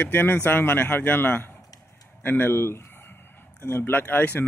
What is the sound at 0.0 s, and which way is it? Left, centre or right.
Speech, left.